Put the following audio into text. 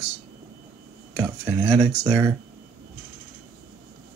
Got Fanatics there.